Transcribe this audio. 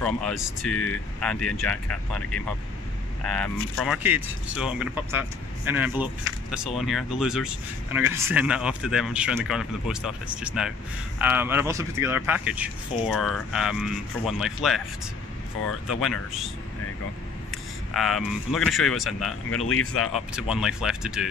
From us to Andy and Jack at Planet GameHub from Arcade. So I'm going to pop that in an envelope, this all on here, the losers, and I'm going to send that off to them. I'm just around the corner from the post office just now. And I've also put together a package for One Life Left for the winners. There you go. I'm not going to show you what's in that. I'm going to leave that up to One Life Left to do.